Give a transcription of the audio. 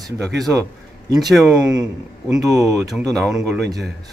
그래서 인체용 온도 정도 나오는 걸로 이제.